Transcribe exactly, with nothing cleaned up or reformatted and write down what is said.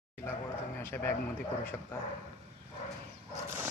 लागवड तुम्ही अशा बॅगमध्ये करू शकता.